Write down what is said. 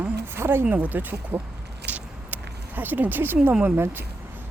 살아있는 것도 좋고, 사실은 70 넘으면.